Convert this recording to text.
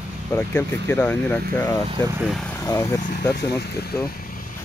Para aquel que quiera venir acá a ejercitarse más que todo.